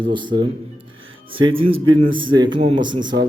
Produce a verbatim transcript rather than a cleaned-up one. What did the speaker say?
Dostlarım, sevdiğiniz birinin size yakın olmasını sağlamak.